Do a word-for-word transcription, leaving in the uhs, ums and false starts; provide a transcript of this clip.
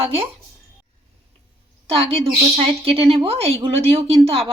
আগে। তো আগে দুটো সাইড কেটে নেব, এইগুলো দিয়েও কিন্তু আবার।